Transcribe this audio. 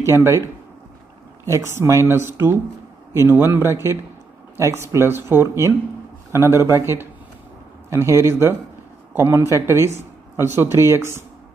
Can write x minus 2 in one bracket, x plus 4 in another bracket, and here is the common factor is also 3x.